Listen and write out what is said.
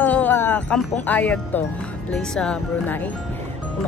So, Kampong Ayag to. Place sa Brunei.